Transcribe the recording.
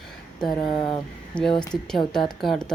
तर व्यवस्थित ठेवतात, काढतात.